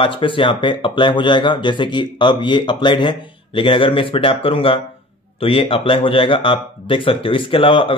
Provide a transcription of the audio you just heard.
Watch face यहाँ पे apply हो जाएगा। जैसे कि अब ये अप्लाइड है, लेकिन अगर मैं इस पर टैप करूंगा तो ये अप्लाई हो जाएगा, आप देख सकते हो। इसके अलावा।